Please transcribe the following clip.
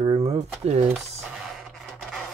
Remove this.